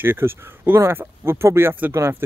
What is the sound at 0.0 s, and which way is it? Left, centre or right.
Speech, right.